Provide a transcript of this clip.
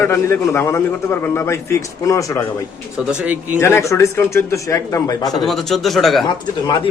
এটা নিলে কোনো দামাদামি করতে পারবেন না ভাই, ফিক্সড 1500 টাকা ভাই। সো দর্শক, এই কিং যেন 100 ডিসকাউন্ট, 1400 একদম ভাই। শুধুমাত্র 1400 টাকা। মাত্র মাদি।